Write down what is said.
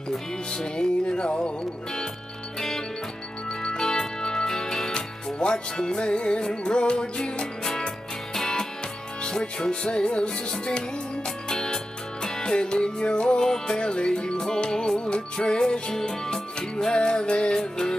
You've seen it all. Watch the man who rode you switch from sails to steam, and in your belly you hold a treasure you have ever.